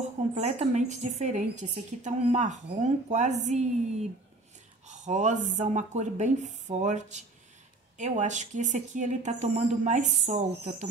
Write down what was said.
Completamente diferente. Esse aqui tá um marrom quase rosa, uma cor bem forte. Eu acho que esse aqui ele tá tomando mais sol, tá